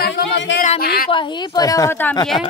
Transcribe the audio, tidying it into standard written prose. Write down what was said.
Como que era mico así, por eso también.